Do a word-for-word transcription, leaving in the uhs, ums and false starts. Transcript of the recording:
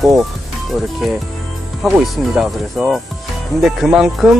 또 이렇게 하고 있습니다. 그래서 근데 그만큼.